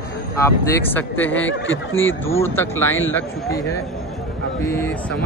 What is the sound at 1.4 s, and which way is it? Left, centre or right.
Speech, left.